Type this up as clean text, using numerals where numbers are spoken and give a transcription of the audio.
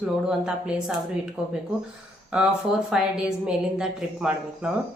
ನೋಡುವಂಥ ಪ್ಲೇಸ್ ಆದರೂ ಇಟ್ಕೋಬೇಕು. 4-5 ಡೇಸ್ ಮೇಲಿಂದ ಟ್ರಿಪ್ ಮಾಡ್ಬೇಕು ನಾವು.